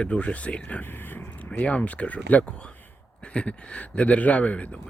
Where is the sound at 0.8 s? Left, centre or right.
Left.